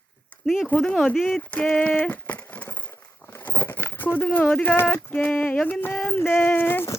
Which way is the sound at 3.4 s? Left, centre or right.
Left.